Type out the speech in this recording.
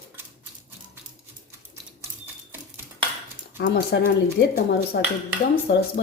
આ મસાલાના લીધે તમારું શાક એકદમ સરસ.